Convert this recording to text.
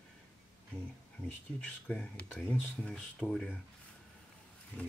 И мистическая, и таинственная история, и